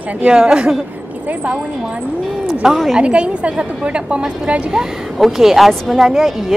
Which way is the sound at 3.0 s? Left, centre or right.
Right.